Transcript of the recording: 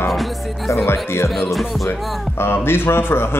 Kind of like the middle of the foot. These run for